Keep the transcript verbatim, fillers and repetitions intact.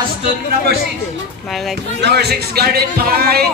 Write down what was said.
To number six. Malagi. Number six guarded by.